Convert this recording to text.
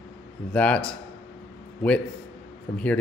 That width from here